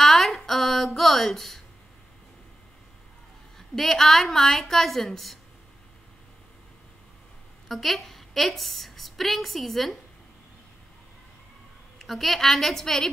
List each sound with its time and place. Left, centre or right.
0.0 s a sound: centre
3.5 s a woman's voice: centre
7.6 s a woman's voice: centre
12.0 s a woman's voice: centre